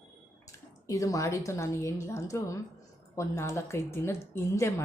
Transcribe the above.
ಇದು ಮಾಡಿದ್ದು ನಾನು ಏನಿಲ್ಲ ಅಂದರೂ ಒಂದು 4-5 ದಿನದ ಹಿಂದೆ.